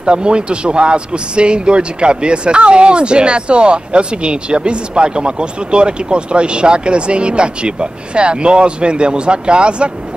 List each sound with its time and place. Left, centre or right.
0.0 s speech: right